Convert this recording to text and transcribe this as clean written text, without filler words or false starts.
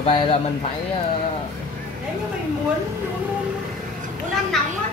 Về là mình phải Nếu như mình muốn ăn nóng á.